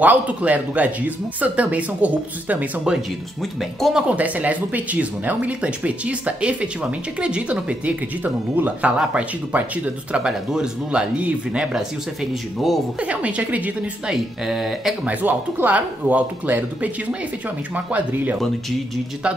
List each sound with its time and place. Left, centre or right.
0.0 s speech: centre
13.0 s speech: centre
14.1 s speech: centre
15.0 s speech: right